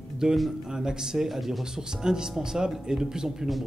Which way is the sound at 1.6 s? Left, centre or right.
Right.